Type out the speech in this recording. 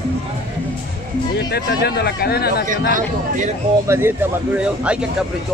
Hoy usted está haciendo la cadena nacional. Mire cómo me dice Maduro, yo, ay, qué caprichoso.